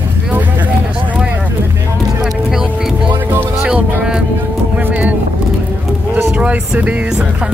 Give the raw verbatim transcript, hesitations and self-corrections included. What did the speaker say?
Build a destroyer that's going to kill people, children, women, destroy cities and countries.